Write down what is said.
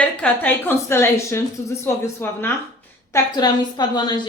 Thai Constellation, w cudzysłowie sławna, ta, która mi spadła na ziemię.